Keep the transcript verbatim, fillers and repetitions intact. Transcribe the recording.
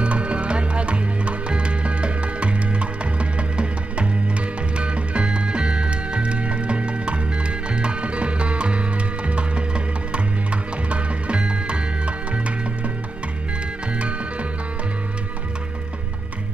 Agi.